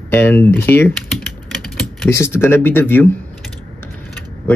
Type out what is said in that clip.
And here, this is gonna be the view.